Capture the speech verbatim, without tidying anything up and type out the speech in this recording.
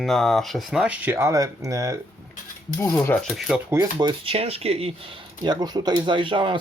Na szesnaście, ale e, dużo rzeczy w środku jest, bo jest ciężkie i jak już tutaj zajrzałem.